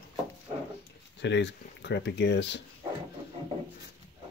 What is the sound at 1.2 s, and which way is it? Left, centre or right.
Speech, left.